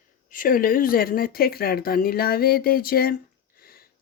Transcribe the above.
Şöyle üzerine tekrardan ilave edeceğim.